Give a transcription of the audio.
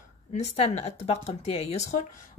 نستنى الطبق متاعي يسخن.